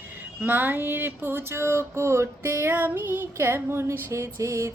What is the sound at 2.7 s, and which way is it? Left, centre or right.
Female singing, right.